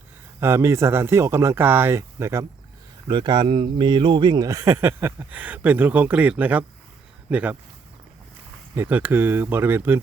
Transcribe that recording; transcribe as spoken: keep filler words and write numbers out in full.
อ่ามีสถานที่ออกกำลังกายนะครับ โดยการมีลู่วิ่ง เป็นถนนคอนกรีตนะครับ นี่ครับ นี่ก็คือบริเวณพื้น